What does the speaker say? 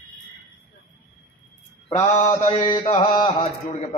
प्रातयेतः हाथ जोड़ के।